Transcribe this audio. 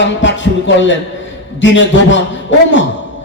পাঠ শুরু করলেন, দিনে দুবার। ও মা,